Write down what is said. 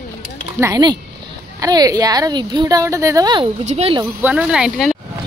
ନାଇଁ ନାଇଁ, ଆରେ ୟାର ରିଭ୍ୟୁଟା ଗୋଟେ ଦେଇଦେବା ଆଉ, ବୁଝିପାରିଲ? ଭୁବନର 99।